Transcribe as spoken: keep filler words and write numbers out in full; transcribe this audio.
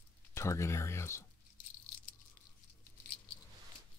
Target areas.